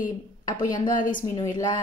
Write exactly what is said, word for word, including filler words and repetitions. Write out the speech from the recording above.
Apoyando a disminuir la